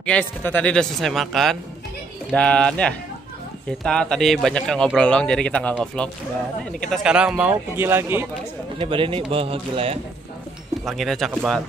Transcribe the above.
Guys, kita tadi udah selesai makan dan ya kita tadi banyak yang ngobrol dong, jadi kita nggak nge-vlog. Dan ini kita sekarang mau pergi lagi. Ini badai ini, bah gila ya. Langitnya cakep banget.